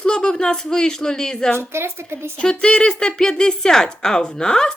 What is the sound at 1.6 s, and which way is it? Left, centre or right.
Speech, right.